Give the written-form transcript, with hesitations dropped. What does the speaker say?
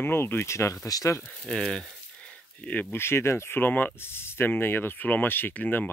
Olduğu için arkadaşlar bu şeyden, sulama sisteminden ya da sulama şeklinden.